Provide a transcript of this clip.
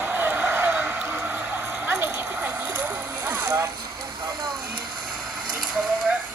มันไม่หยิบที่ใครหยิบ ครับ มิตรคนละแวะ